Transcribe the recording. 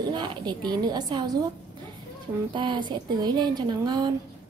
Giữ lại để tí nữa sao ruốc chúng ta sẽ tưới lên cho nó ngon.